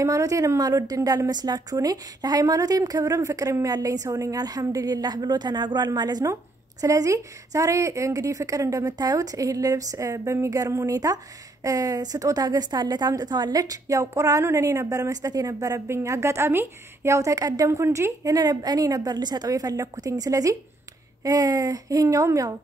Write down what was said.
ሃይማኖቴን የማልወድ እንዳልመስላችሁ፣ እኔ ለሃይማኖቴም ክብርም ፍቅርም ያለኝ ሰው ነኝ አልሐምዱሊላህ ብሎ ተናግሯል ማለት ነው። ስለዚህ ዛሬ እንግዲህ ፍቅር እንደምታዩት ይህን ልብስ በሚገርም ሁኔታ ስጦታ ገዝታለት አምጥተዋለች። ያው ቁርአኑን እኔ ነበር መስጠት የነበረብኝ፣ አጋጣሚ ያው ተቀደምኩ እንጂ እኔ ነበር ልሰጠው የፈለግኩትኝ። ስለዚህ ይሄኛውም ያው